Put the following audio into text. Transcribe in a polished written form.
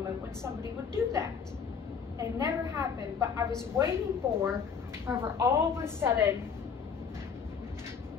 When somebody would do that. It never happened, but I was waiting for, however, all of a sudden,